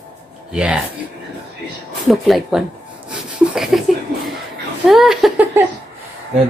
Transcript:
Yeah. Look like one. No.